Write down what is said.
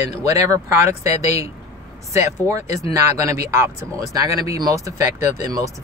Whatever products that they set forth is not going to be optimal. It's not going to be most effective and most